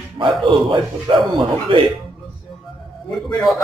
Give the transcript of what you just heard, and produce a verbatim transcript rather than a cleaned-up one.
Matou, vai puxar uma, vamos ver. Muito bem jogado.